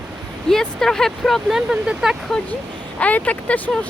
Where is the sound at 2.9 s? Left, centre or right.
Centre.